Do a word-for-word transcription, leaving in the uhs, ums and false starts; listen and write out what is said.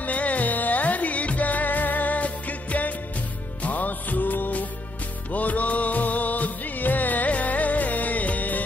मेरी देख के आंसू वो रोज ये।